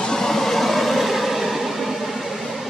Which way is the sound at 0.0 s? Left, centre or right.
Centre.